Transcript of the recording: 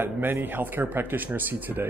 Many healthcare practitioners see today.